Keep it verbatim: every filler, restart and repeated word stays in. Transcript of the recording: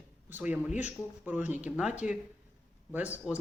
У своєму ліжку, в порожній кімнаті, без ознак.